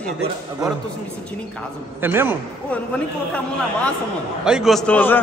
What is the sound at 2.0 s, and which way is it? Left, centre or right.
Speech, centre.